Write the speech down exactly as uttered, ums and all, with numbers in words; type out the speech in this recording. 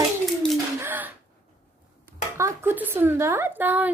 Aa, kutusunda daha.